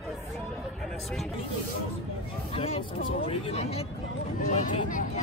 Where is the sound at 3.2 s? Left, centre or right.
Left.